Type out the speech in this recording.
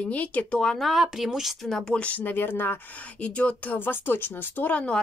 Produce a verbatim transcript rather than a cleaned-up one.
Линейки, то она преимущественно больше, наверное, идет в восточную сторону.